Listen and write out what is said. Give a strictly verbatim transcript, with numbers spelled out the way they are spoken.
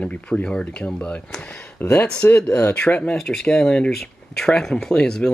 To be pretty hard to come by. That said, uh, Trapmaster Skylanders, Trap and Play is available.